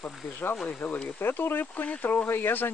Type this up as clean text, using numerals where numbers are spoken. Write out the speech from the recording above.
Подбежала и говорит: эту рыбку не трогай, я за